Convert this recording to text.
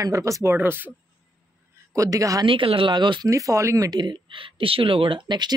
Hand purpose border వస్తుంది. కొద్దిగా honey colour లాగా వస్తుంది, ఫాలింగ్ మెటీరియల్ టిష్యూలో కూడా. నెక్స్ట్.